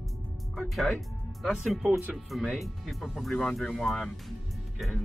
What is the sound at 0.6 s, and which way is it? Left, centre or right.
Speech, centre.